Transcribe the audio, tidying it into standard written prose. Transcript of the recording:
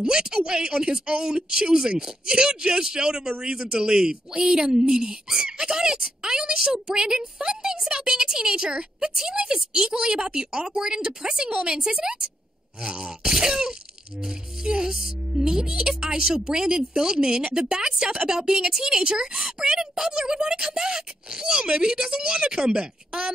Went away on his own choosing. You just showed him a reason to leave. Wait a minute. I got it! I only showed Brandon fun things about being a teenager. But teen life is equally about the awkward and depressing moments, isn't it? Yes. Maybe if I show Brandon Feldman the bad stuff about being a teenager, Brandon Bubbler would want to come back. Well, maybe he doesn't want to come back.